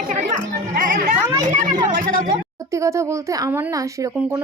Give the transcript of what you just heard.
সত্যি কথা বলতে আমার না সেরকম কোনো।